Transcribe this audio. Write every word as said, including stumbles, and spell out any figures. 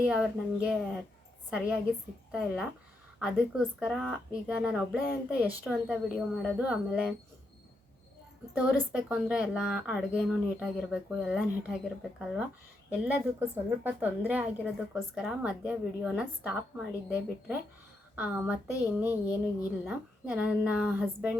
ಅವ್ರು ನನಗೆ ಸರಿಯಾಗಿ ಸಿಗ್ತಾಯಿಲ್ಲ. ಅದಕ್ಕೋಸ್ಕರ ಈಗ ನಾನು ಒಬ್ಬಳೇ ಅಂತ ಎಷ್ಟು ಅಂತ ವಿಡಿಯೋ ಮಾಡೋದು. ಆಮೇಲೆ ತೋರಿಸ್ಬೇಕು ಅಂದರೆ ಎಲ್ಲ ಅಡುಗೆನೂ ನೀಟಾಗಿರಬೇಕು, ಎಲ್ಲ ನೀಟಾಗಿರಬೇಕಲ್ವ. ಎಲ್ಲದಕ್ಕೂ ಸ್ವಲ್ಪ ತೊಂದರೆ ಆಗಿರೋದಕ್ಕೋಸ್ಕರ ಮಧ್ಯ ವಿಡಿಯೋನ ಸ್ಟಾಪ್ ಮಾಡಿದ್ದೆ ಬಿಟ್ಟರೆ ಮತ್ತು ಇನ್ನೇ ಏನೂ ಇಲ್ಲ. ನನ್ನ ಹಸ್ಬೆಂಡ್.